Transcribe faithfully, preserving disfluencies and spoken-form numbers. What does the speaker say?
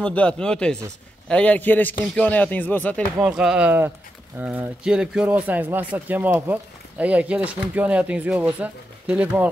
Muddatini o'taysiz. Agar kelishga imkoniyatingiz bo'lsa, telefon orqali kelib ko'rib olsangiz maqsadga muvofiq. Agar kelishga imkoniyatingiz yo'q bo'lsa, telefon.